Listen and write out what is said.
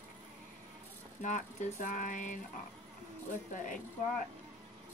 Knot design with the Eggbot.